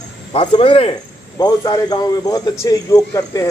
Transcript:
बात समझ रहे हैं? बहुत सारे गांव में बहुत अच्छे योग करते हैं।